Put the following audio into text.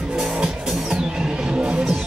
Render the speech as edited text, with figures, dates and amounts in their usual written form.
(no speech)